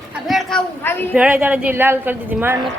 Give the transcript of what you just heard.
આ ભેળ ખાવું ખાવી. ભેળાઈ તારે જે લાલ કરી દીધી મારે.